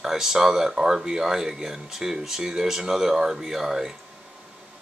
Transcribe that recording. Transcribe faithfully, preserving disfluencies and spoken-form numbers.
I saw that R B I again too. See, there's another R B I.